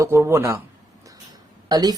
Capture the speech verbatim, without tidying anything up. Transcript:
করব না। আলিফ।